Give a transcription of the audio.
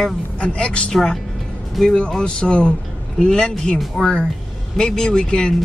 Have an extra, we will also lend him, or maybe we can